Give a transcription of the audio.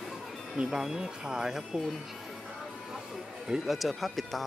มีบราวนี่ขายครับคุณ เฮ้ย เราเจอผ้าปิดตา